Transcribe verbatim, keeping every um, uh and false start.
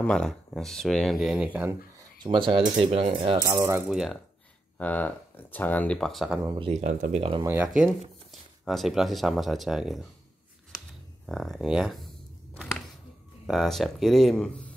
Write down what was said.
Lah, yang sesuai yang dia ini kan. Cuma sengaja saya bilang eh, kalau ragu ya eh, jangan dipaksakan membeli kan. Tapi kalau memang yakin, eh, saya bilang sih sama saja gitu. Nah ini ya, kita siap kirim.